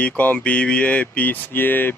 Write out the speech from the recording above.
BCom, BBA, BCA.